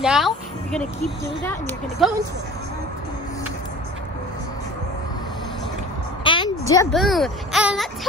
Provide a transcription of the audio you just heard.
Now, you're gonna keep doing that and you're gonna go into it. And boom. And let's